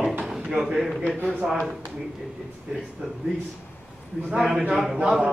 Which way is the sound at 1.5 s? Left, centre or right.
Centre.